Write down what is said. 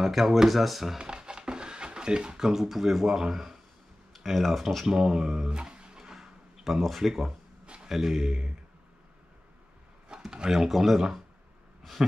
Caro Elsass. Et comme vous pouvez voir, elle a franchement pas morflé quoi. Elle est encore neuve, hein.